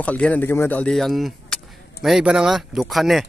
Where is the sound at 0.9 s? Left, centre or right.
Centre.